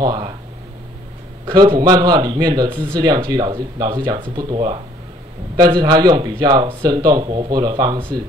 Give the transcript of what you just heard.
画啊，科普漫画里面的知识量，其实老实讲是不多啦，但是他用比较生动活泼的方式。